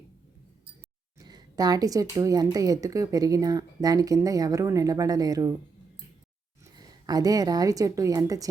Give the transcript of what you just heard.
తాటి చెట్టు ఎంత ఎత్తుకు పెరిగినా దాని కింద ఎవరూ నిలబడలేరు. అదే రావి చెట్టు ఎంత.